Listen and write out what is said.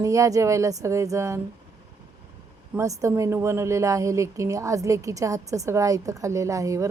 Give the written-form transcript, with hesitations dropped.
आणि या जेवायला सगळेजण. मस्त मेनू बनवलेला आहे लेकीने. आज लेकीच्या हातचं सगळं आयतं खाल्लेलं आहे बरं.